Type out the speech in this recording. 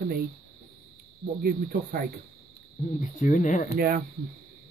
Me, what gives me toothache? Doing it. Yeah.